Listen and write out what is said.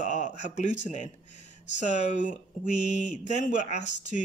that have gluten in. So we then were asked to